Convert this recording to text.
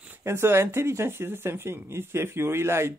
And so intelligence is the same thing. If you rely